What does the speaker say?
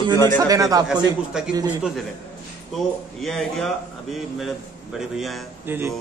Unique सा देना था आपको। ऐसे कुछ था कि कुछ तो देने। तो ये आइडिया अभी मेरे बड़े भैया हैं।